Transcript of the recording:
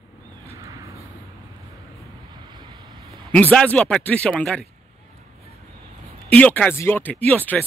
Mzazi wa Patricia Wangari, hiyo kazi yote, hiyo stress.